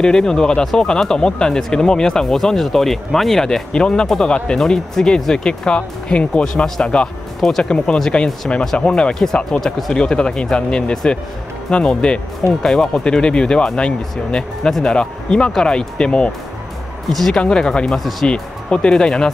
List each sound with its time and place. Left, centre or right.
0.0 s speech: centre
17.1 s speech: centre
17.4 s speech: centre